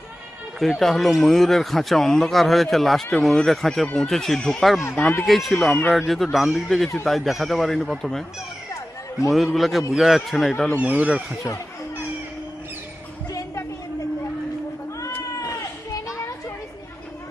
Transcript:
তো এটা হলো ময়ূরের খাঁচা। অন্ধকার হয়েছে, লাস্টে ময়ূরের খাঁচায় পৌঁছেছি। ঢোকার বাঁ দিকেই ছিল, আমরা যেহেতু ডান দিক দিয়ে গেছি তাই দেখাতে পারিনি প্রথমে। ময়ূরগুলোকে বোঝা যাচ্ছে না, এটা হলো ময়ূরের খাঁচা।